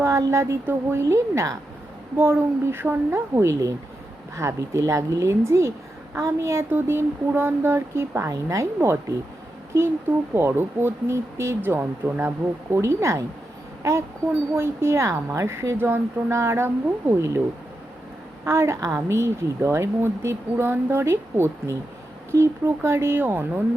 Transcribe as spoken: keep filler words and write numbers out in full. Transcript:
আহ্লাদিত হইলেন না, বরং বিষণ্ণা হইলেন। ভাবিতে লাগিলেন যে আমি এতদিন পুরন্দরকে পাই নাই বটে, কিন্তু পরপত্নীত্বের যন্ত্রণা ভোগ করি নাই। এক্ষণ হইতে আমার সে যন্ত্রণা আরম্ভ হইল। আর আমি হৃদয় মধ্যে পুরন্দরের পত্নী, কি প্রকারে অনন্য।